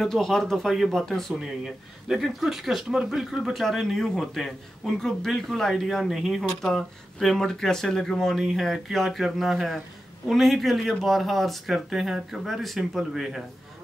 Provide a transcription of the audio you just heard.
तो हर दफ़ा ये बातें सुनी हुई हैं, लेकिन कुछ कस्टमर बिल्कुल बेचारे न्यू होते हैं, उनको बिल्कुल आइडिया नहीं होता पेमेंट कैसे लगवानी है, क्या करना है। उन्हीं के लिए बारहा अर्ज़ करते हैं कि very simple way है।